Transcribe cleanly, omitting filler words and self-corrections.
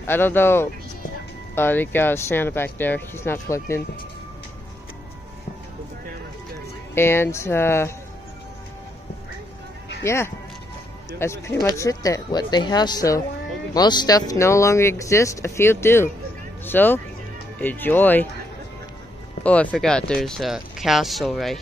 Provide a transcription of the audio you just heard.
I don't know. They got a Santa back there. He's not plugged in. And, yeah. That's pretty much it, that what they have. So, most stuff no longer exists. A few do. So, enjoy. Oh, I forgot there's a castle right